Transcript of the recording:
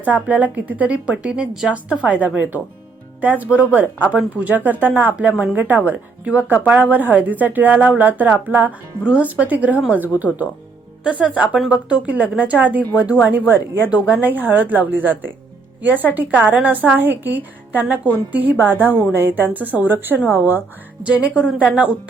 आपल्याला कितीतरी पटीने जास्त फायदा मिळतो. त्याचबरोबर आपण पूजा करताना आपल्या मनगटावर किंवा कपाळावर हळदीचा टिळा लावला तर आपला बृहस्पती ग्रह मजबूत होतो. तसंच आपण बघतो की लग्नाच्या आधी वधू आणि वर या दोघांनाही हळद लावली जाते. यासाठी कारण असं आहे की त्यांना कोणतीही बाधा होऊ नये, त्यांचं संरक्षण व्हावं, जेणेकरून त्यांना उत्तम.